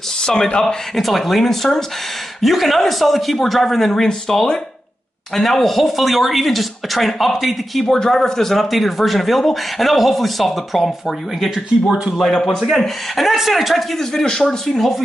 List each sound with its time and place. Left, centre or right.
0.2 s speech: centre
0.9 s speech: centre
7.9 s speech: centre
12.2 s speech: centre
12.5 s speech: centre
13.9 s speech: centre